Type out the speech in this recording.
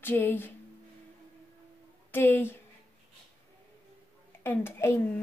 G, D, and A.